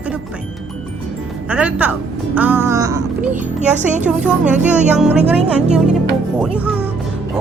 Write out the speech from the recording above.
Ke depan. Rara letak apa ni, hiasan yang comel-comel je, yang ringan-ringan je macam ni pokok ni ha.